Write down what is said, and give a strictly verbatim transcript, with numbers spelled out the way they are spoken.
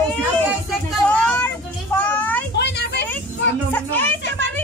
Four, five, six, eight.